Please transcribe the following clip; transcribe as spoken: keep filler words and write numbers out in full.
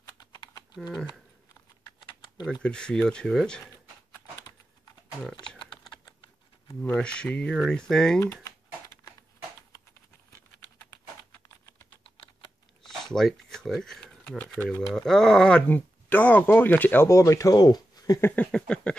Uh, got a good feel to it. Not mushy or anything. Slight click, not very loud. Ah, oh, dog! Oh, you got your elbow on my toe.